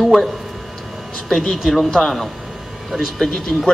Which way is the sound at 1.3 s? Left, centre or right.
Centre.